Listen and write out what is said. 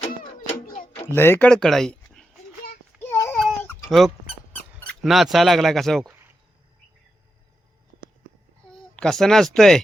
लय कडकडाई हो. नाचा लागला कसा हो, कसं नाचतोय.